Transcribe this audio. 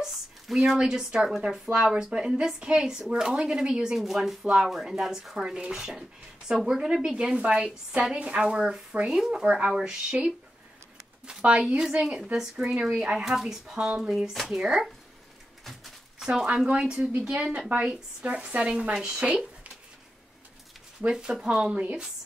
We normally just start with our flowers, but in this case, we're only going to be using one flower, and that is carnation. So we're going to begin by setting our frame or our shape by using this greenery. I have these palm leaves here. So I'm going to begin by setting my shape with the palm leaves.